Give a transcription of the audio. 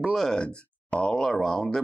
Blood all around the